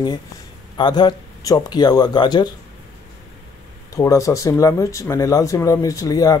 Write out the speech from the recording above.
आधा चॉप किया हुआ गाजर, थोड़ा सा शिमला मिर्च, मैंने लाल शिमला मिर्च लिया।